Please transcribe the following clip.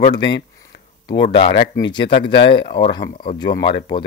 दें तो वो डायरेक्ट नीचे तक जाए और हम जो हमारे पौधे।